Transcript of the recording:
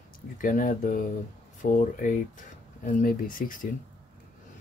You can add 4, 8 and maybe 16.